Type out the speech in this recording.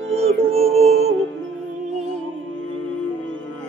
Vous.